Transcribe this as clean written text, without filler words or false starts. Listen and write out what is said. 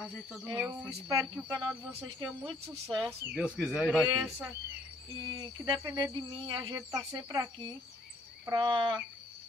Eu espero que o canal de vocês tenha muito sucesso. Se Deus quiser, vai ter. E que depender de mim, a gente tá sempre aqui pra